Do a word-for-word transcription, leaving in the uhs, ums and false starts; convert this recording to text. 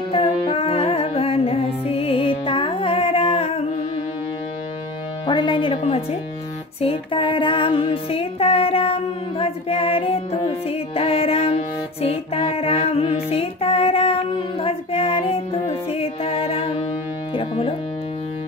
পাবন সীতারাম। পরের লাইন এরকম আছে, সীতারাম সীতারাম ভজ প্যারে তু সীতারাম, সীতারাম সীতারাম ভজ প্যারে তু সীতারাম। এরকম হলো।